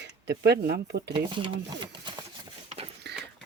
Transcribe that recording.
Тепер нам потрібно.